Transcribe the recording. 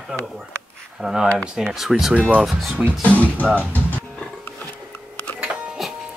I don't know, I haven't seen her. Sweet, sweet love. Sweet, sweet love.